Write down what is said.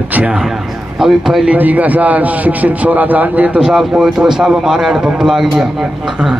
अच्छा। अभी पहली जी का साहब शिक्षित छोरा जान जे तो साहब कोई तो साहब हमारे हेडपंप लाग गया।